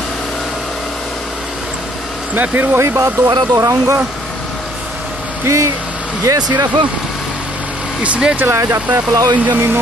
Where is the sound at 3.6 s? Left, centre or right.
Right.